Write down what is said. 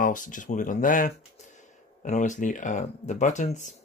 Mouse just moving on there, and obviously the buttons.